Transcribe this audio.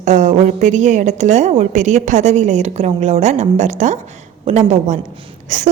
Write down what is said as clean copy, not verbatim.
ஒரு பெரிய இடத்துல ஒரு பெரிய பதவியில் இருக்கிறவங்களோட நம்பர் தான் நம்பர் 1. ஸோ.